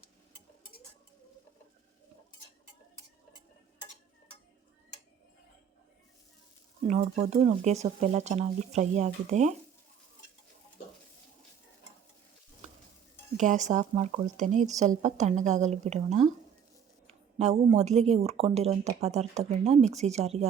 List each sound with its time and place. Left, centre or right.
6.8 s speech: right
13.3 s speech: right